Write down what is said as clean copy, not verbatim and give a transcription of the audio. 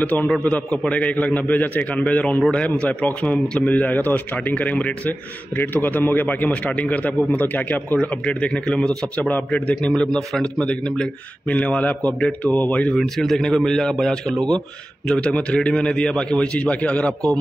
तो on road पे तो आपको पड़ेगा 1,90,000 से 91,000 ऑन रोड है, मतलब अप्रॉक्स में मतलब मिल जाएगा। तो स्टार्टिंग करेंगे हम रेट से, रेट तो खत्म हो गया, बाकी हम स्टार्टिंग करते हैं आपको मतलब क्या क्या आपको अपडेट देखने के लिए, मतलब सबसे बड़ा अपडेट देखने मिले, मतलब फ्रंट में देखने मिलने वाला है आपको अपडेट। तो वही विंडशील्ड देखने को मिल जाएगा, बजाज का लोगो जो अभी तक मैं 3D में नहीं दिया, बाकी वही चीज़। बाकी अगर आपको।